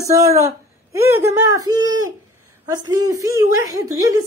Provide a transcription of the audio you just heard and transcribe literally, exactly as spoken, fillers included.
سارة. إيه يا جماعة في إيه؟ أصل في واحد غلس.